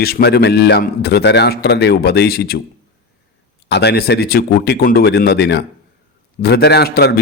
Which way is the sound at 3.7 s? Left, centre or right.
Left.